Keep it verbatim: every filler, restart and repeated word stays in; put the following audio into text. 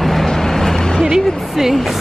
Can't even see.